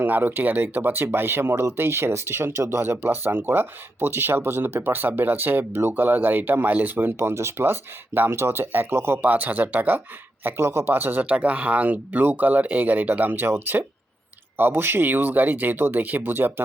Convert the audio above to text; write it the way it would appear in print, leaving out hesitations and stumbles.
আরও একটি গাড়ি দেখতে পাচ্ছি, 22-এ মডেল, 23-এর registration, 14,000 plus run করা, 25 সাল পর্যন্ত পেপার আপডেট আছে। ব্লু কালার গাড়িটা, মাইলেজ পাবেন 50 প্লাস। দাম চাওয়া হচ্ছে 1,05,000 টাকা। 1,05,000 টাকা হাং ব্লু কালার এই গাড়িটা দাম চাওয়া হচ্ছে। অবশ্যই ইউজ গাড়ি যেহেতু, দেখে বুঝে আপনার।